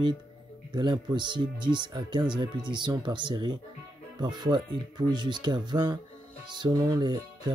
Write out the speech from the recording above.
De l'impossible, 10 à 15 répétitions par série. Parfois, il pousse jusqu'à 20 selon les.